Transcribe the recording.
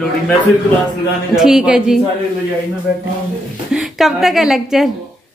मैं फिर क्लास लगाने जा रहा हूँ, ठीक है जी। सारे रजाई में बैठे होंगे। कब तक है लेक्चर?